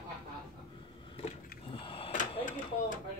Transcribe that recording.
Thank you, Paul.